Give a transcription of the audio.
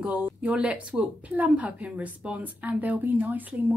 Your lips will plump up in response and they'll be nicely